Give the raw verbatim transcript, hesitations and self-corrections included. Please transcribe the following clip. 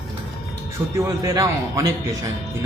সত্যি বলতে এরা অনেক টেস্ট হয়।